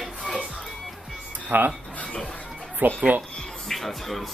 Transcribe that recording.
Huh? Flopped what? I'm trying to go.